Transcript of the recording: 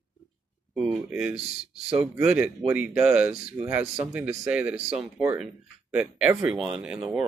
who is so good at what he does, who has something to say that is so important that everyone in the world.